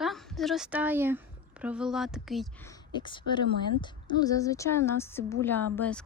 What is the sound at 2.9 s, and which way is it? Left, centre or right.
A woman's voice, centre.